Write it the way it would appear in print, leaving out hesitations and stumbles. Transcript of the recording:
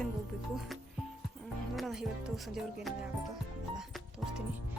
ಹೋಗಬೇಕು. ನೋಡೋಣ, ಇವತ್ತು ಸಂಜೆವರೆಗೆ ಏನೇನು ಆಗುತ್ತೋ ಅದನ್ನೆಲ್ಲ ತೋರಿಸ್ತೀನಿ.